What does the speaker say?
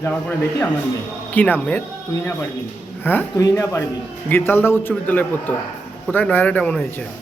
যাওয়ার পরে দেখি আমার মেয়ে। কি নাম মেয়ের? তুহিনা পারবিন। হ্যাঁ, তুহিনা পারবিন। গীতালদহ উচ্চ বিদ্যালয়ে পড়তো। কোথায় নয়ারহাটে এমন হয়েছে?